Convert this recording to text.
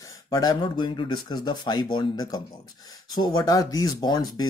But I am not going to discuss the phi bond in the compounds. So what are these bonds?